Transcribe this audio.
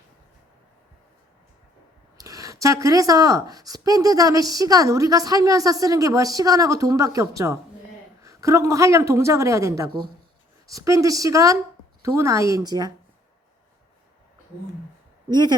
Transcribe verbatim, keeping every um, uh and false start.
자, 그래서 spend 다음에 시간, 우리가 살면서 쓰는 게 뭐야? 시간하고 돈밖에 없죠. 네. 그런 거 하려면 동작을 해야 된다고. spend 시간, 돈 아이엔지야. 돈. 이해돼?